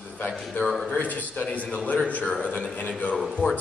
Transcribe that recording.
The fact that there are very few studies in the literature other than anecdotal reports.